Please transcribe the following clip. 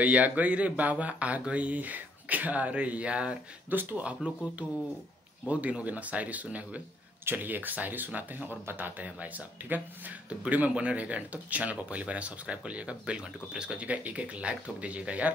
आ गई रे बाबा आ गई। क्या रे यार दोस्तों, आप लोग को तो बहुत दिन हो गए ना शायरी सुने हुए। चलिए एक शायरी सुनाते हैं और बताते हैं भाई साहब, ठीक है। तो वीडियो में बने रहेगा एंड तक। चैनल पर पहली बार सब्सक्राइब कर लीजिएगा, बेल घंटे को प्रेस कर दीजिएगा, एक एक लाइक ठोक दीजिएगा यार।